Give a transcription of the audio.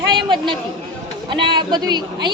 થાય એમ જ નથી. અને આ બધું અહીંયા.